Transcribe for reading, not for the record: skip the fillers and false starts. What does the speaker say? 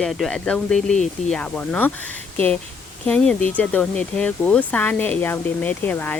တဲ့အတွက်အတုံးသေးလေးလှီးရပါတော့။ကဲခရမ်းချဉ်သီးကြက်သွန်နှစ်ထဲကိုဆားနဲ့အရောင်တင်မဲထည့်ပါ။